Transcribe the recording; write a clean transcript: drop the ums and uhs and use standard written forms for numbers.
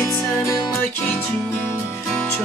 Tanımak için.